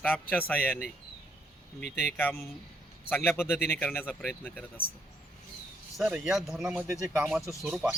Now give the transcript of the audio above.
स्टाफच्या साहाय्याने मी ते काम चांगल्या पद्धतीने करण्याचा प्रयत्न करत असतो. सर, या धरणामध्ये जे कामाचं स्वरूप आहे.